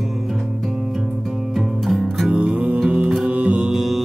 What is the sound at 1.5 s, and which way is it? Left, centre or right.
Music, centre.